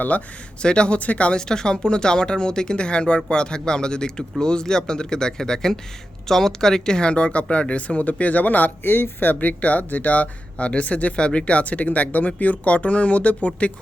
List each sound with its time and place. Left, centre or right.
0.1 s speech: left
0.6 s speech: left
1.4 s speech: centre; by 13.7 s left